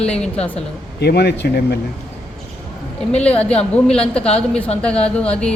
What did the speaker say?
లేవు ఇంట్లో అసలు. ఏమని ఇచ్చిండు ఎమ్మెల్యే? ఎమ్మెల్యే అది ఆ భూమిలో అంతా కాదు, మీ సొంత కాదు అది.